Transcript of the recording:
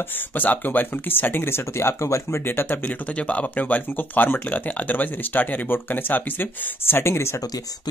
बस आपके mobile phone की सेटिंग रिसेट होती है। आपके मोबाइल फोन में डेटा तब डिलीट होता है जब आप अपने मोबाइल फोन को फॉर्मेट लगाते हैं, अदरवाइज रिस्टार्ट या रिबूट करने से आपकी सिर्फ सेटिंग रिसेट होती है। तो।